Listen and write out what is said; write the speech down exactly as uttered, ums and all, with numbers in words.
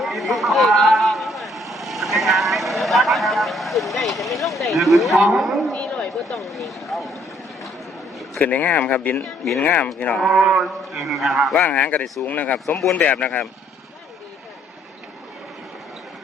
ขึ้นได้จะไม่ลงได้ สี่ร้อยบ่ต้องนี่ ขึ้นได้งามครับ บินบินงามพี่น้อง ว่างหางก็ได้สูงนะครับ สมบูรณ์แบบนะครับ ว่างดีค่ะ